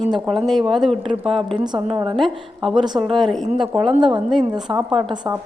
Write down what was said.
இந்த குழந்தையவாது விட்டுருப்பா அப்படின்னு சொன்ன உடனே அவர் சொல்கிறாரு, இந்த குழந்தை வந்து இந்த சாப்பாட்டை.